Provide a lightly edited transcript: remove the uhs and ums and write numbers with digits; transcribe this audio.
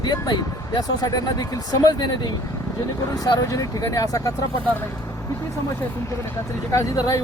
देत नाही या सोसायट्यांना देखील समज देण्यात यावी, जेणेकरून सार्वजनिक ठिकाणी असा कचरा पडणार नाही. किती समस्या आहे तुमच्याकडे कचऱ्याची? काय इथं?